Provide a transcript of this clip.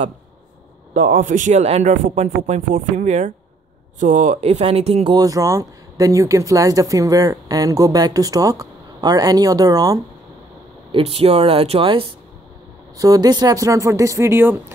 The official Android 4.4.4 firmware. So if anything goes wrong, then you can flash the firmware and go back to stock or any other ROM. It's your choice. So this wraps around for this video.